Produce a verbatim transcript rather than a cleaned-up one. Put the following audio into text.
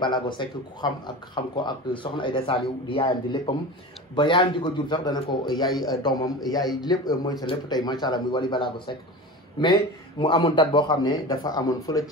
Ballago Seck, ku xam ak xam ko ak soxna Aïda Saliou di yaayam di léppam, ba yaayam di ko jur sax dana ko yaay doomam, yaay lépp mooy sa lépp tey, macha Allah, muy Wally Ballago Seck. Mais mu amoon date boo xam ne dafa amoon fële.